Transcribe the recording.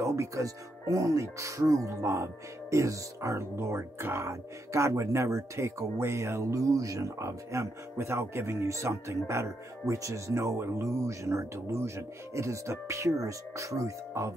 Because only true love is our Lord God. God would never take away an illusion of him without giving you something better, which is no illusion or delusion. It is the purest truth of